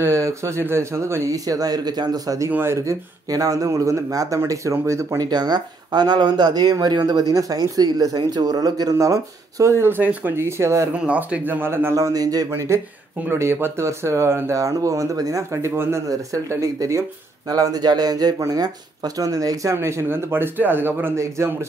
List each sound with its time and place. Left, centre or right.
0.0 s speech: right
2.5 s speech: right
2.8 s speech: right
5.2 s speech: right
8.9 s speech: right
9.8 s speech: right
10.9 s speech: centre
11.6 s speech: right
11.9 s speech: right
12.4 s speech: right
15.5 s speech: right
17.5 s speech: right
19.7 s speech: right
21.2 s speech: right